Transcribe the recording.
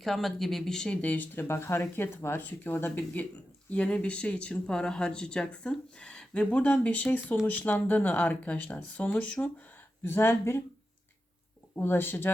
İkamet gibi bir şey değiştir. Bak hareket var. Çünkü orada bir yeni bir şey için para harcayacaksın. Ve buradan bir şey sonuçlandığını arkadaşlar. Sonucu güzel bir ulaşacak.